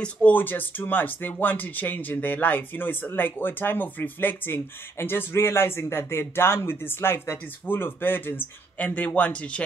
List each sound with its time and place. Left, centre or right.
0.0 s speech: left